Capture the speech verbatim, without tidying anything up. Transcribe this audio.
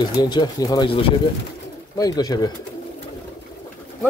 Zdjęcie, niech ona idzie do siebie. No i do siebie. No.